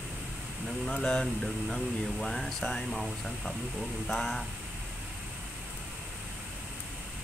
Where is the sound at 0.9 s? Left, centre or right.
Centre.